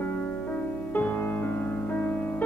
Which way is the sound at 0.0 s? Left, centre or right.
Left.